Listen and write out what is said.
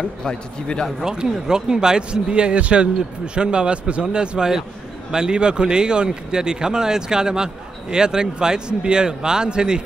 Bandbreite, die wir da Roggenweizenbier ist schon mal was Besonderes, weil mein lieber Kollege, und der die Kamera jetzt gerade macht, er trinkt Weizenbier wahnsinnig.